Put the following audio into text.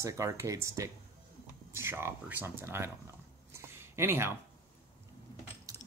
Arcade Stick Shop or something. I don't know. Anyhow,